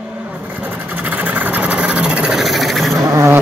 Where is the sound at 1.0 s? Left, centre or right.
Centre.